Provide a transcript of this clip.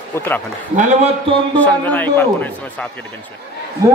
उत्तराखंड। 41 संजना एक बार पुनः इस समय 7 के डिफेंस में।